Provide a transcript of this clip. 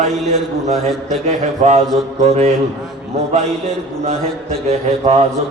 মোবাইলের গুনাহের থেকে হেফাজত করেন, মোবাইলের গুনাহের থেকে হেফাজত।